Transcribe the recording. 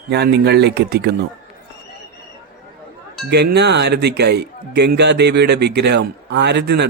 ഞാൻ നിങ്ങളിലേക്ക് എത്തിക്കുന്നു. ഗംഗാ ആരതിക്കായി ഗംഗാദേവിയുടെ വിഗ്രഹം ആരതി.